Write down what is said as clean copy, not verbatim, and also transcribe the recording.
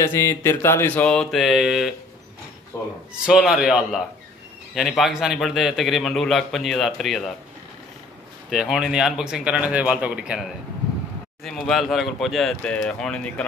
اسیں 4316 ریال دا، یعنی پاکستانی بݨدے تقریباً 2,25,000، 30,000۔ تے ہݨ ایندی ان باکسنگ کرݨے سے، ول تہاکوں ݙکھیندے سے۔ موبائل ساݙے کول پڄا ہے تے ہݨ ایندی کرݨ۔